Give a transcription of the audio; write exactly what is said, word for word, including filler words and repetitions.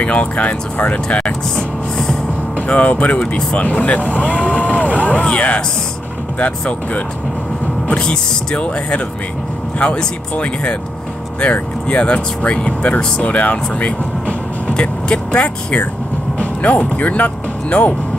All kinds of heart attacks. Oh, but it would be fun, wouldn't it? Yes! That felt good. But he's still ahead of me. How is he pulling ahead? There. Yeah, that's right. You better slow down for me. Get, get back here! No, you're not... No.